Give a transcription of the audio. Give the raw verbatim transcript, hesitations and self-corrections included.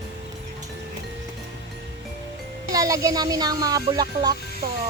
Lalagyan namin ng mga bulaklak to.